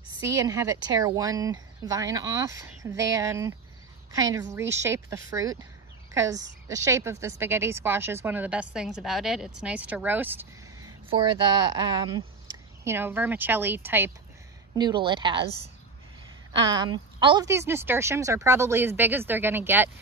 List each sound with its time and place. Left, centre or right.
0.4 s speech: centre
11.1 s speech: centre
14.8 s a woman's voice: centre
16.7 s speech: centre